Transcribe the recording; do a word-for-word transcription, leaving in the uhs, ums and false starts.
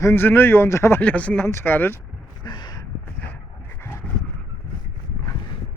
Hıncını yonca balyasından çıxarır.